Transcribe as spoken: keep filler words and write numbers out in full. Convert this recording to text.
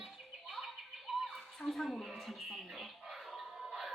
상상으로는 재밌었는데.